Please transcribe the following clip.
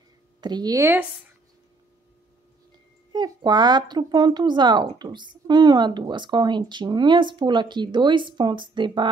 3 e 4 pontos altos. Uma, duas correntinhas, pula aqui 2 pontos de